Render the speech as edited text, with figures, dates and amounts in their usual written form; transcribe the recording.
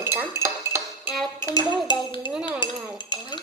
ഇളക്കുമ്പോൾ ഇതാ ഇങ്ങനെ വേണം ഇളക്കാൻ.